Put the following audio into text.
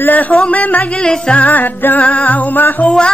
لهم مجلس الدومة.